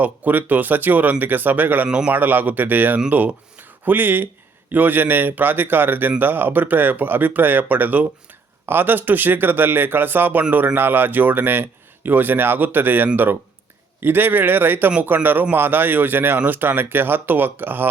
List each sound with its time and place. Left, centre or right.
0.0 s a man's voice: right